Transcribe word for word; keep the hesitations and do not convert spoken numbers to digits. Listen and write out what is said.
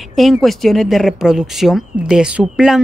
en cuestiones de reproducción de su planta.